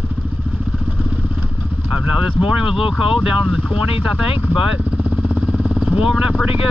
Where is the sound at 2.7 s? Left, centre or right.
Centre.